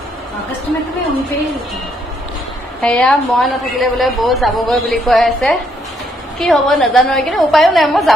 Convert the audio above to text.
अगस्त में तो मैं वहीं पे ही रुकूंगी। সেয়া মই নাথাকিলে বোলে বৌ যাবগৈ বুলি কৈ আছে। কি হ'ব নাজানো আৰু, কিন্তু উপায়ো নাই, মই।